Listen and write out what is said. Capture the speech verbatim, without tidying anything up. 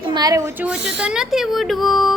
મારે ઊંચું ઊંચું તો નથી ઉડવું.